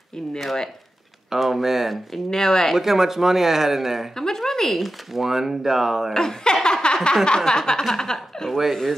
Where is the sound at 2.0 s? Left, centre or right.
Centre.